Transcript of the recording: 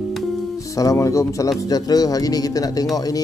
Assalamualaikum, salam sejahtera. Hari ni kita nak tengok ini.